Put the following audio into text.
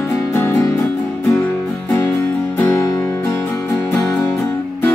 (no speech)